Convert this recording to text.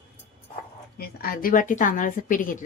अर्धी वाटी तांदळाचं पीठ घेतलं.